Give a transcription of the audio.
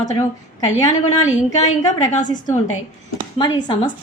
మాత్రం కళ్యాణ గుణాలు ఇంకా ఇంకా ప్రకాశిస్తూ ఉంటాయి. మరి సమస్త.